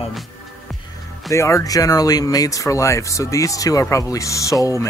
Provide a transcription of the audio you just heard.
They are generally mates for life, so these two are probably soulmates.